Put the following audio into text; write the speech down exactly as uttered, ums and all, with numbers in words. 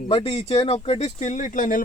But ఈ చేను ఒక్కటి స్టిల్ ఇట్లా.